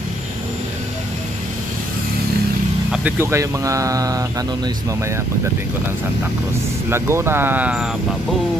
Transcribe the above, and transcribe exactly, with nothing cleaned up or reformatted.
Update ko kayo mga kanonoys mamaya pagdating ko ng Santa Cruz, Laguna. Babu!